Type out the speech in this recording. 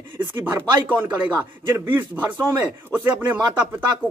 इसकी भरपाई कौन करेगा? जिन 20 वर्षों में उसे अपने माता पिता को